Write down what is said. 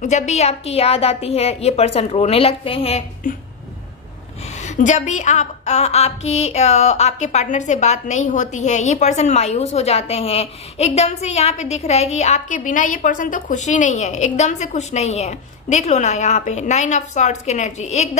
जब भी आपकी याद आती है ये पर्सन रोने लगते हैं। जब भी आपके पार्टनर से बात नहीं होती है ये पर्सन मायूस हो जाते हैं। एकदम से यहाँ पे दिख रहा है कि आपके बिना ये पर्सन तो खुशी नहीं है, एकदम से खुश नहीं है। देख लो ना यहाँ पे 9 ऑफ सॉर्ड्स की एनर्जी।